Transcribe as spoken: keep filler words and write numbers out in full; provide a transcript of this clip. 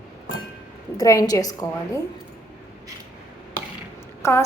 Grind చేసుకోవాలి.